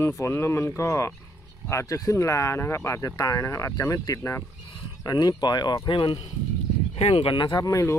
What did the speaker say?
ฝนแล้วมันก็ อาจจะขึ้นรานะครับ อาจจะตายนะครับ อาจจะไม่ติดนะครับ อันนี้ปล่อยออกให้มัน แห้งก่อนนะครับ ไม่รู้